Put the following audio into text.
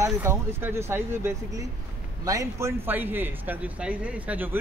देता हूँ। इसका जो साइज है बेसिकली 9.5 है इसका जो साइज है, इसका जो।